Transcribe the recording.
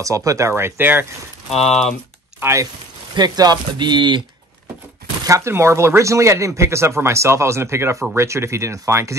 So I'll put that right there. I picked up the Captain Marvel. Originally, I didn't pick this up for myself. I was going to pick it up for Richard if he didn't find, because